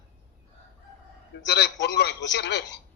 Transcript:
จะได้ผล 100 เปอร์เซ็นต์เลย